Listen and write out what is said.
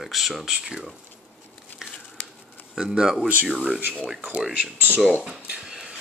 Makes sense to you. And that was the original equation. So